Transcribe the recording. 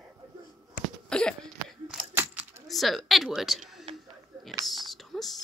Okay. So, Edward. Yes, Thomas.